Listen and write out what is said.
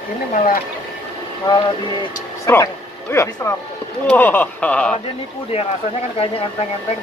Ini malah lebih strong. Kencang. Oh, iya. Lebih strong. Wah. Malah dia nipu dia, rasanya kan kayaknya enteng-enteng.